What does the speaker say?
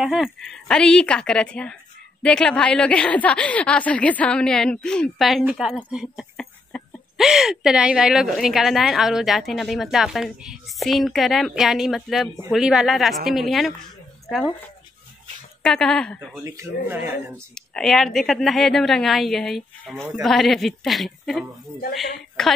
अरे ये का करत है, देख ला भाई लोग यहाँ था आप सबके सामने पैंट निकाला। तो नहीं भाई लोग निकाला ना और वो जाते ना भाई, मतलब अपन सीन करें यानी मतलब होली वाला रास्ते मिली है ना। कहो का कहा तो होली खेलना है आज हमसे। यार देखत ना है एकदम रंगाई गए है बाहर भीतर।